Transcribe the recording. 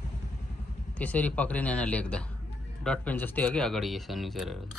त्यसरी पक्रिने होइन लेख्दा, डट पेन जस्तै हो कि अगाडि यसो निचोरेर।